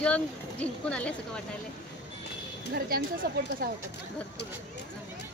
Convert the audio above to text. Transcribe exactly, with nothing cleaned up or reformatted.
जंग जिंकून आल्यासारखं वाटायला. घरच्यांचा सपोर्ट कसा होता? भरपूर.